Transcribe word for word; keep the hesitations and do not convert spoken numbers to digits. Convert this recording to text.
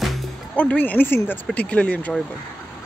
Or doing anything that's particularly enjoyable.